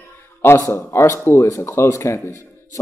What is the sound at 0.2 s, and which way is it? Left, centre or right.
A man's voice, left.